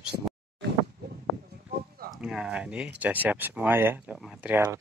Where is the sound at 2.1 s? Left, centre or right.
Centre; by 4.0 s right.